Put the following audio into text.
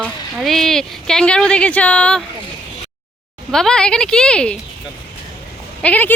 আরে ক্যাঙ্গারু দেখেছো? বাবা, এখানে কি, এখানে কি?